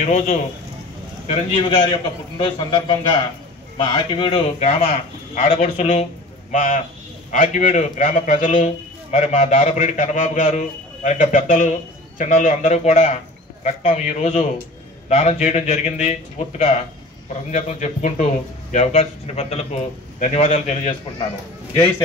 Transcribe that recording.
ఈరోజు చిరంజీవి గారి యొక్క పుట్టినరోజు సందర్భంగా మా ఆకివీడు గ్రామ ఆడపడుచులు, మా ఆకివీడు గ్రామ ప్రజలు, మరి మా దారపురెడ్డి కన్నబాబు గారు, మరి ఇంకా పెద్దలు చిన్నలు అందరూ కూడా రక్తం ఈరోజు దానం చేయడం జరిగింది. పూర్తిగా కృతజ్ఞతలు చెప్పుకుంటూ ఈ అవకాశం ఇచ్చిన పెద్దలకు ధన్యవాదాలు తెలియజేసుకుంటున్నాను. జై.